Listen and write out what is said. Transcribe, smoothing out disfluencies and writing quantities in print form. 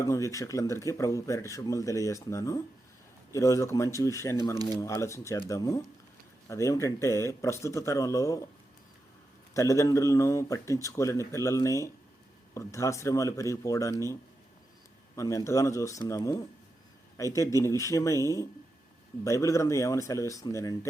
వీక్షకులందరికీ ప్రభు పేరిట శుభములు తెలియజేస్తున్నాను. ఈరోజు ఒక మంచి విషయాన్ని మనము ఆలోచన చేద్దాము. అదేమిటంటే, ప్రస్తుత తరంలో తల్లిదండ్రులను పట్టించుకోలేని పిల్లల్ని వృద్ధాశ్రమాలు పెరిగిపోవడాన్ని మనం ఎంతగానో చూస్తున్నాము. అయితే దీని విషయమై బైబిల్ గ్రంథం ఏమని సెలవిస్తుంది అని అంటే,